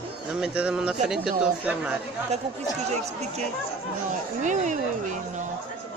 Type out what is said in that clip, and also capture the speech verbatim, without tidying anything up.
Não metas a mão na frente que eu estou a filmar. T'as compris ce que j'ai expliqué? Non. Oui, oui, oui, oui, non.